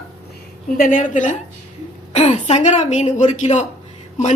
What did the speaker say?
இந்த நேரத்தில் சங்கரா மீன் 1 கிலோ.